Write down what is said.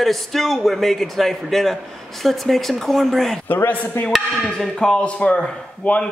A stew we're making tonight for dinner, so let's make some cornbread. The recipe we're using calls for 1